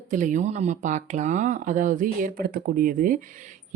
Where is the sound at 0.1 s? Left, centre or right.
Right.